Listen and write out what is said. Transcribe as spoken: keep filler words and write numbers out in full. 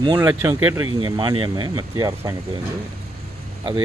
மூணு லட்சம் கேட்டிருக்கீங்க மானியமே மத்திய அரசாங்கத்துலேருந்து. அது.